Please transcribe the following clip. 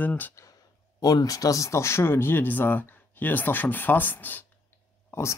Sind. Und das ist doch schön. Hier ist doch schon fast aus.